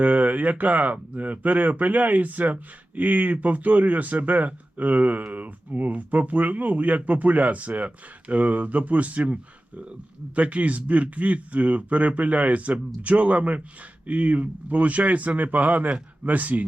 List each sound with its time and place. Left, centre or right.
0.0 s speech: right